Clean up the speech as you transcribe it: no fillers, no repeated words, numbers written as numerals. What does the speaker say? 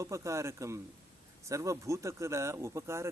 ಉಪಕಾರಕಂ, ಸರ್ವಭೂತಕರ ಉಪಕಾರ.